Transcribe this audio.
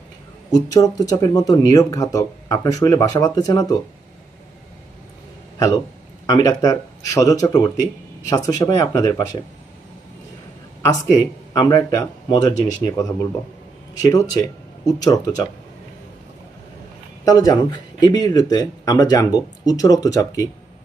উচ্চ রক্তচাপের মতো নীরব ঘাতক আপনার শরীরে বাসা বাঁধতেছে না তো? হ্যালো, আমি ডাক্তার সজল চক্রবর্তী, স্বাস্থ্যসেবায় আপনাদের পাশে। আজকে আমরা একটা মজার জিনিস নিয়ে কথা বলবো, সেটা হচ্ছে উচ্চ রক্তচাপ। তাহলে জানুন, এই ভিডিওতে আমরা জানবো উচ্চ রক্তচাপ কি,